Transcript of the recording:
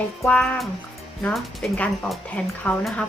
กว้างเนาะเป็นการตอบแทนเขานะคะ